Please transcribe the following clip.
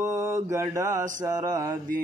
ګډا سره.